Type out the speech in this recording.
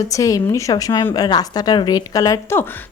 হচ্ছে এমনি সবসময় রাস্তাটা রেড কালার তো।